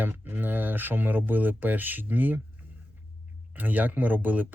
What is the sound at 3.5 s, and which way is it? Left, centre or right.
Speech, right.